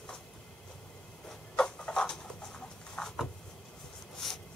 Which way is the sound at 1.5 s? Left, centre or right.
Centre.